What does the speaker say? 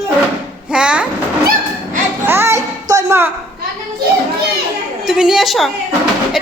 হ্যাঁ, এই তোর মা, তুমি নিয়ে এসো।